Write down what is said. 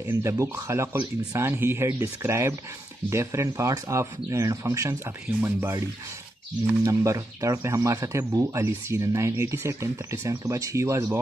In the book Khalqul Insan he had described different parts of and functions of human body. Number third पे हमारे साथ है बू अली सीना, 980 से 1037 के बाद। He was